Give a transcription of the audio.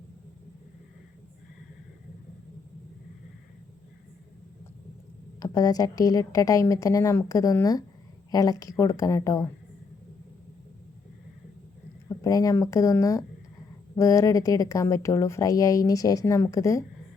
അപ്പോൾ അത് ചട്ടിയിലിട്ട ടൈമിൽ തന്നെ നമുക്കിതൊന്ന് ഇളക്കി കൊടുക്കണം കേട്ടോ. അപ്പോഴേ നമുക്കിതൊന്ന് വേറെടുത്ത് എടുക്കാൻ പറ്റുള്ളൂ. ഫ്രൈ ആയതിന് ശേഷം നമുക്കിത്